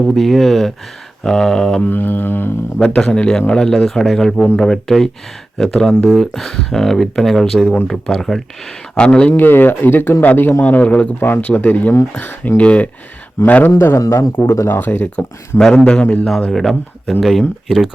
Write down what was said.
புதிய வர்த்தக நிலையங்கள் அல்லது கடைகள் போன்றவற்றை திறந்து விற்பனைகள் செய்து கொண்டிருப்பார்கள். ஆனால் இங்கே இருக்கின்ற அதிகமானவர்களுக்கு பிரான்ஸில் தெரியும், இங்கே மருந்தகம்தான் கூடுதலாக இருக்கும். மருந்தகம் இல்லாத இடம் எங்கேயும் இருக்க.